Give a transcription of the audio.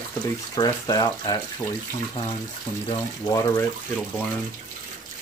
To be stressed out, actually, sometimes when you don't water it, it'll bloom.